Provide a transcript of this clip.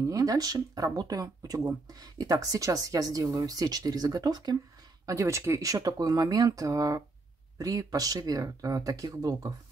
И дальше работаю утюгом. Итак, сейчас я сделаю все 4 заготовки. А, девочки, еще такой момент при пошиве таких блоков.